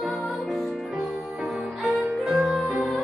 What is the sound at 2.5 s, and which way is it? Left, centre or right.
Music, right.